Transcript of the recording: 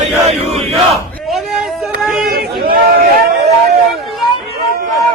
పోలీసులు.